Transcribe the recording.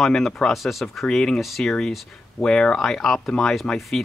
I'm in the process of creating a series where I optimize my feeding.